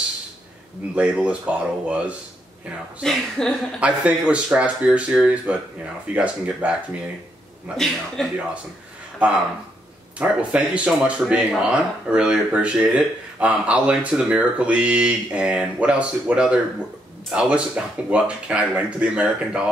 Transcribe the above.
Labelless bottle was, you know. So I think it was Scratch Beer Series, but you know, if you guys can get back to me, let me know. That'd be awesome. All right. Well, thank you so much for being on. I really appreciate it. I'll link to the Miracle League and what else? What other? I'll listen. What can I link to the American Dog?